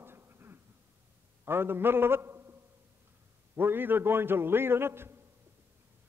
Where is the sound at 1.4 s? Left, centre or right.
Right.